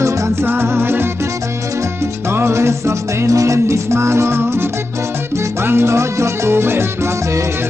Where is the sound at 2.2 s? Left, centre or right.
Right.